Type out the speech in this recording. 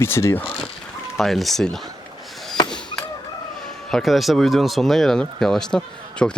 Bitiriyor. Hayırlısıyla. Arkadaşlar, bu videonun sonuna gelelim yavaştan. Çok